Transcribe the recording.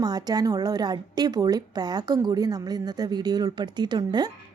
മാറ്റാനുമുള്ള ഒരു അടിപൊളി പാക്കും കൂടി നമ്മൾ ഇന്നത്തെ വീഡിയോയിൽ ഉൾപ്പെടുത്തിയിട്ടുണ്ട്.